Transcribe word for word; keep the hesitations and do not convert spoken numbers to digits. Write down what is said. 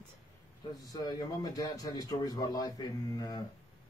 Does uh, your mum and dad tell you stories about life in uh,